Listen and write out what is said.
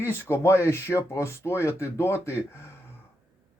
Військо має ще простояти доти,